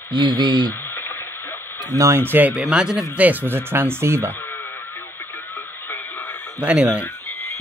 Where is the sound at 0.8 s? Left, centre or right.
Left.